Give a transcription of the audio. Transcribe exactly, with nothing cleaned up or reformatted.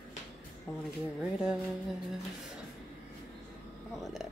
I wanna get rid of all of that.